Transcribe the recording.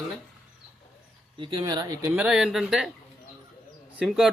ఈ కెమెరా ఏంటంటే SIM card.